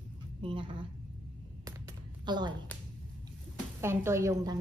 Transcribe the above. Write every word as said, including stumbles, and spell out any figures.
นี่นะคะ อร่อย แฟนตัวยงดัง